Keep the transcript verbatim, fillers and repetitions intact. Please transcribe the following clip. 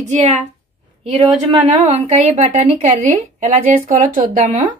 విజయ, ఈరోజు మనం వంకాయ బఠానీ కర్రీ ఎలా చేసుకోవాలో చూద్దాము.